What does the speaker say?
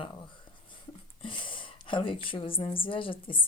Але якщо ви з ним зв'яжетесь,